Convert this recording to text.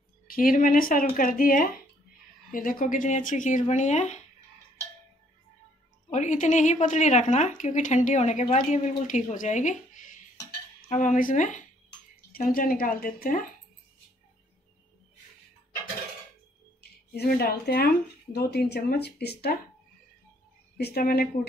खीर मैंने सर्व कर दी है। ये देखो कितनी अच्छी खीर बनी है। और इतनी ही पतली रखना क्योंकि ठंडी होने के बाद ये बिल्कुल ठीक हो जाएगी। अब हम इसमें चमचा निकाल देते हैं। इसमें डालते हैं हम 2-3 चम्मच पिस्ता। पिस्ता मैंने कूट